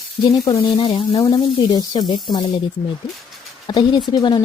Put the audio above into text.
जेणेकरून येणाऱ्या नवनवीन व्हिडिओजचे अपडेट तुम्हाला लगेच मिळतील. आता ही रेसिपी बनवण्यासाठी.